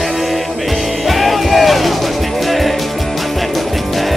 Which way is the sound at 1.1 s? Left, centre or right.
Centre.